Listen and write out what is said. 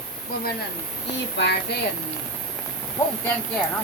บ่แม่นนั่นอีปลาเส้น พงแตงแก่เนาะ